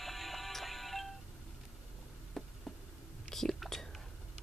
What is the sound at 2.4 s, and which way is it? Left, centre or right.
Insect, centre.